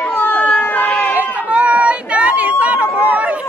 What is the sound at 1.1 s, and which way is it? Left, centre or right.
Chatter, right.